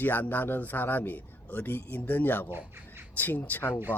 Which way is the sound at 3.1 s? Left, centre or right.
Left.